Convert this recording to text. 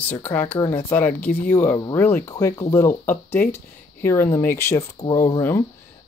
Sir Kracker, and I thought I'd give you a really quick little update here in the makeshift grow room.